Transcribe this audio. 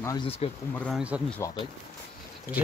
Navíc dneska je pomrdaný státní svátek. Takže